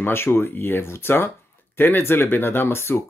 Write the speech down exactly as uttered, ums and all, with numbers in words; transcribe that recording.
משהו יבוצע, תן את זה לבן אדם עסוק.